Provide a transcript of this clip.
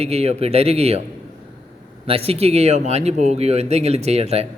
പിടരുകയോ നശിക്കുകയോ മാഞ്ഞു പോവുകയോ എന്തെങ്കിലും ചെയ്യട്ടെ.